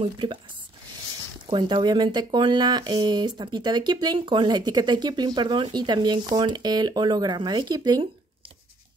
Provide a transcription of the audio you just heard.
Muy privadas. Cuenta obviamente con la estampita de Kipling, con la etiqueta de Kipling, perdón, y también con el holograma de Kipling.